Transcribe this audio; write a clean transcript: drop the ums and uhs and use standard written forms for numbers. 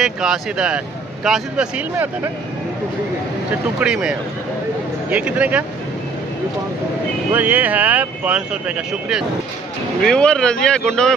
कासिद है, कासिद वसील में आता है ना? अच्छा, टुकड़ी में। ये कितने का? वो ये है 500 रुपये का। शुक्रिया। व्यूअर रजिया गुंडों में।